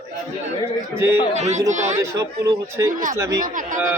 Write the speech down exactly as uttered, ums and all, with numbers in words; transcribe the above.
যে বইগুলো পাওয়া যায় সবগুলো হচ্ছে ইসলামিক।